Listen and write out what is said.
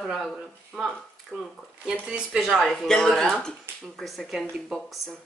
Fragola. Ma comunque, niente di speciale finora in questa candy box.